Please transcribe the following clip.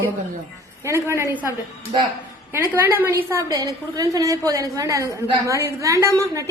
எனக்கு வேண்டாம், நீ சாப்பிடு. எனக்கு வேண்டாம்மா, நீ சாப்பிடு. எனக்கு கொடுக்குறேன்னு சொன்னதே போதும். எனக்கு வேண்டாம், எனக்கு மாதிரி இருக்கு. வேண்டாம்மா, நான்.